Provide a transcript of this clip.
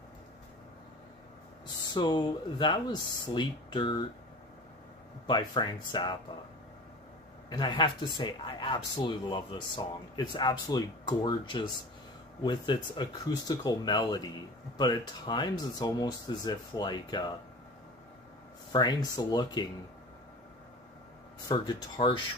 So that was Sleep Dirt by Frank Zappa. And I have to say, I absolutely love this song. It's absolutely gorgeous with its acoustical melody, but at times it's almost as if like Frank's looking for guitar.